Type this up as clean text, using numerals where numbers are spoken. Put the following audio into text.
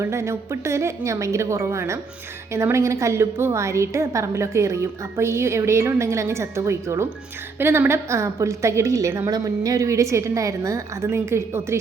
അതുകൊണ്ട് തന്നെ ഉപ്പിട്ടതിൽ ഞാൻ ഭയങ്കര കുറവാണ്. നമ്മളിങ്ങനെ കല്ലുപ്പ് വാരിയിട്ട് പറമ്പിലൊക്കെ എറിയും. അപ്പോൾ ഈ എവിടെയെങ്കിലും ഉണ്ടെങ്കിൽ അങ്ങ് ചത്തു പോയിക്കോളും. പിന്നെ നമ്മുടെ പുൽത്തകിടിയില്ലേ, നമ്മൾ മുന്നേ ഒരു വീഡിയോ ചെയ്തിട്ടുണ്ടായിരുന്നു. അത് നിങ്ങൾക്ക് ഒത്തിരി